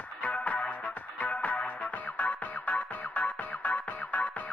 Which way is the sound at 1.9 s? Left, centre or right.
Left.